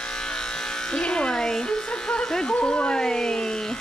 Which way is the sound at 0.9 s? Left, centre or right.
Left.